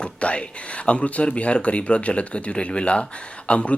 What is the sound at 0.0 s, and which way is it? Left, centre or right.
Speech, left.